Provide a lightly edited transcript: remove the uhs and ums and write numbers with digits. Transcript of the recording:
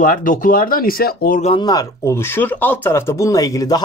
Dokulardan ise organlar oluşur. Alt tarafta bununla ilgili daha